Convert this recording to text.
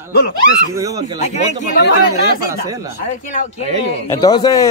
No lo toques, digo yo, para que la foto, para que tengan idea para hacerla. A ver quién. Entonces.